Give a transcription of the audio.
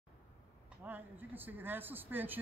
All right, as you can see, it has suspension.